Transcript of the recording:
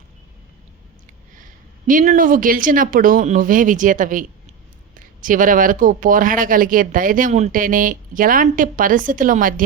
నిన్ను నువ్వు గెలిచినప్పుడు నువ్వే విజేతవి. చివరి వరకు పోరాడగలిగే ధైర్యం ఉంటేనే ఎలాంటి పరిస్థితుల మధ్య.